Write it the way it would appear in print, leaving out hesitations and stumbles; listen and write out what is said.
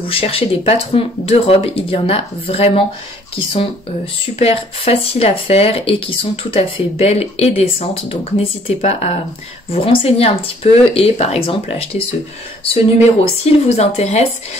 Vous cherchez des patrons de robes, il y en a vraiment qui sont super faciles à faire et qui sont tout à fait belles et décentes. Donc n'hésitez pas à vous renseigner un petit peu et par exemple acheter ce numéro s'il vous intéresse.